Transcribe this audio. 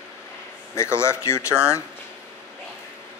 Make a left U-turn.